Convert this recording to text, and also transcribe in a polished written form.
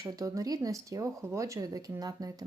До однорідності і охолоджую до кімнатної температури.